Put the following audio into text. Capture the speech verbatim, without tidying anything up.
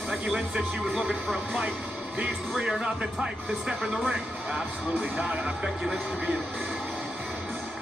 Becky Lynch said she was looking for a fight. These three are not the type to step in the ring. Absolutely not. Uh, Becky Lynch could be in.